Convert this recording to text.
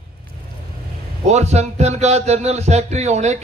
और संगठन का जनरल सेक्रेटरी होने।